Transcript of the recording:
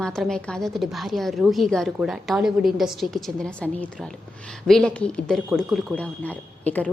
మాత్రమే కాదు, అతడి భార్య రూహి గారు కూడా టాలీవుడ్ ఇండస్ట్రీకి చెందిన సన్నిహితురాలు. వీళ్ళకి ఇద్దరు కొడుకులు కూడా ఉన్నారు. ఇక.